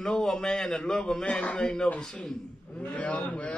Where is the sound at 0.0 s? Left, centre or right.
Centre.